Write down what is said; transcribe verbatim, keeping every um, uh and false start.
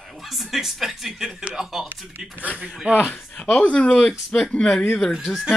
I wasn't expecting it at all, to be perfectly honest. Uh, I wasn't really expecting that either. Just kind